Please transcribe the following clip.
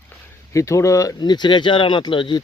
हे थोडं निचऱ्याच्या रानातलं जी.